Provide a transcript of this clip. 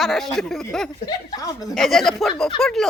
এই যে ফুটবো ফুটলো।